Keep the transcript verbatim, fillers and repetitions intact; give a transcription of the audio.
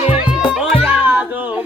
ও।